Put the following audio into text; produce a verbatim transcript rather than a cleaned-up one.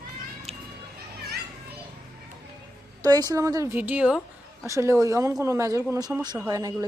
তো এই ছিল আমাদের ভিডিও। আসলে ওই এমন কোনো মেজর কোনো সমস্যা হয় না এগুলো।